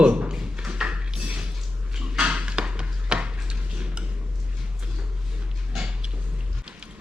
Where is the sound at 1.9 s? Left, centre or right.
Right.